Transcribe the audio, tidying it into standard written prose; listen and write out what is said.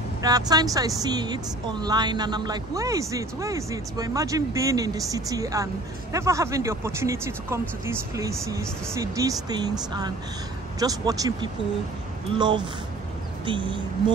There are times I see it online and I'm like, where is it? Where is it? But imagine being in the city and never having the opportunity to come to these places, to see these things, and just watching people love the